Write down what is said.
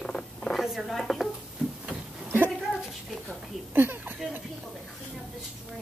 Because they're not you. They're the garbage pickup people. They're the people that clean up the street.